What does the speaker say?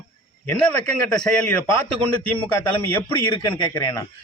என்ன வெக்கங்கட்ட செயல்? இதை பார்த்து கொண்டு திமுக தலைமை எப்படி இருக்குன்னு கேட்கிறேன் நான்.